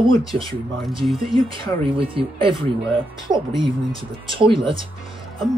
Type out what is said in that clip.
I would just remind you that you carry with you everywhere, probably even into the toilet, a